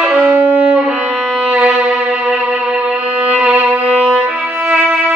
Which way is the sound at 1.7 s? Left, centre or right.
Centre.